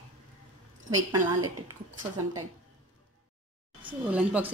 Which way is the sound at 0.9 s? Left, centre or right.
Right.